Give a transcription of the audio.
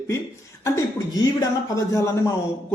అంటే ఇప్పుడు ఈవిడన్న పదజాలాన్ని మనం